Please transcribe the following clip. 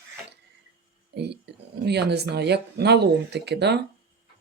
Ну, я не знаю, як на ломтики, да?